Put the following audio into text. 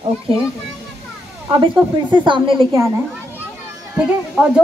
Okay, अब इसको फिर से सामने लेके आना है, ठीक है। और जो।